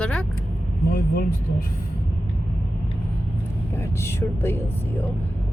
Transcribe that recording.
Olarak? Neu-Wulmstorf. Gerçi şurada yazıyor.